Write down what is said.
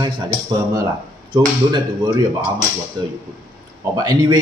Nice, just firmer lah. So don't have to worry about how much water you put. Oh, but anyway,